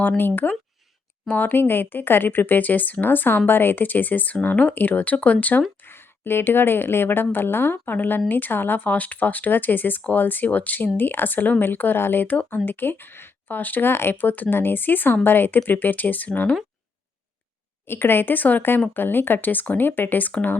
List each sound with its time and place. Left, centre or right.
0.2 s speech: left
5.8 s speech: left
17.8 s speech: left